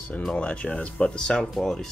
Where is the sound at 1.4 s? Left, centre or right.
Centre.